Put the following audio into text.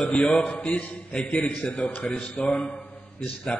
Διώχτης εκήρυξε τον Χριστόν εις τα